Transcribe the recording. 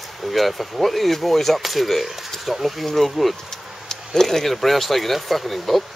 And go, fucking, what are you boys up to there? It's not looking real good. How are you going to get a brown snake in that fucking thing, Bob?